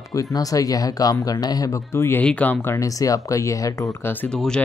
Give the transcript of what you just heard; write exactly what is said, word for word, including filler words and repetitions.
आपको इतना सा यह काम करना है भक्तों, यही काम करने से आपका यह टोटका सिद्ध हो जाए।